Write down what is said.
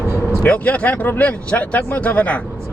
Yok ya, kein Problem. Takma kafana.